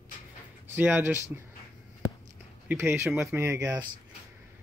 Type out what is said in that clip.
So yeah, just be patient with me, I guess.